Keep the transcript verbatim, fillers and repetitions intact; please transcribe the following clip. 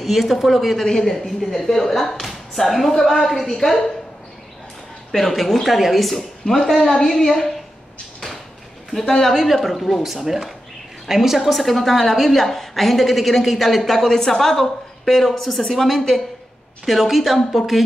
Y esto fue lo que yo te dije del tinte del pelo, ¿verdad? Sabemos que vas a criticar, pero te gusta de aviso. No está en la Biblia, no está en la Biblia, pero tú lo usas, ¿verdad? Hay muchas cosas que no están en la Biblia. Hay gente que te quieren quitar el taco del zapato, pero sucesivamente te lo quitan porque